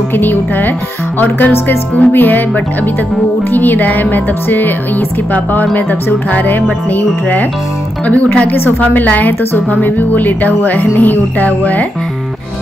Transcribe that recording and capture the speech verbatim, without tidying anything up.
के नहीं उठा है। और कल उसका स्कूल भी है, बट अभी तक वो उठ ही नहीं रहा है। मैं तब से, इसके पापा और मैं तब से उठा रहे हैं, बट नहीं उठ रहा है। अभी उठा के सोफ़ा में लाए हैं तो सोफ़ा में भी वो लेटा हुआ है, नहीं उठा हुआ है।